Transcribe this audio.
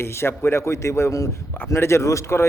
হিসাব করে কইতে হইব। এবং আপনারা যে রোস্ট করা।